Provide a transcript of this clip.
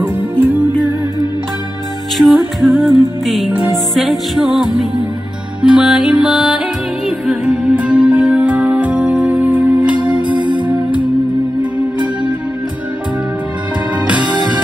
Yêu đơn, Chúa thương tình sẽ cho mình mãi mãi gần nhau.